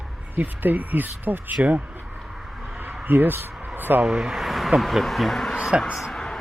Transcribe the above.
I w tej istocie jest cały kompletnie sens.